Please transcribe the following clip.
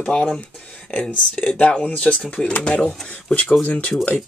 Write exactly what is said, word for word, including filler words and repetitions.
The bottom, and it's, that one's just completely metal, which goes into a